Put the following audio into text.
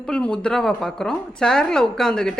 Simple முத்ராவை பார்க்குறோம். சேரில் உட்காந்துக்கிட்டு.